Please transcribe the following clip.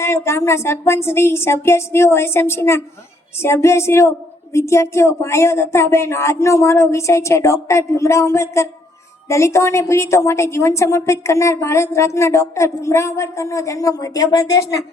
ગામના સરપંચ શ્રી, સભ્યશ્રીઓ, એસએમસીના સભ્યશ્રીઓ, વિદ્યાર્થીઓ, ભાઈઓ તથા બહેનો, આજનો મારો વિષય છે ડોક્ટર ભીમરાવ આંબેડકર. દલિતો અને પીડિતો માટે જીવન સમર્પિત કરનાર ભારત રત્ન ડોક્ટર ભીમરાવ આંબેડકરનો જન્મ મધ્યપ્રદેશના